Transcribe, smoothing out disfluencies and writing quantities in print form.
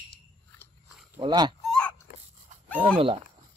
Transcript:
Mola. Eh, Mola.